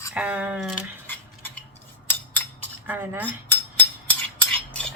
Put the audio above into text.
อะไรนะ